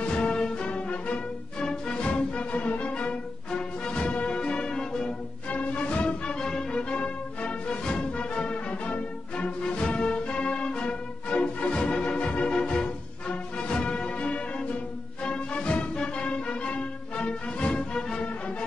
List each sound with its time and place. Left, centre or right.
0.0 s music: centre
5.5 s music: left